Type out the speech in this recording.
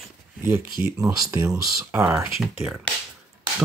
E aqui nós temos a arte interna.